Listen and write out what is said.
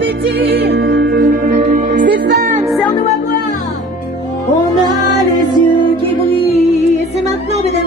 Stéphane, serre-nous à boire. On a les yeux qui brillent. Et c'est maintenant, mesdames.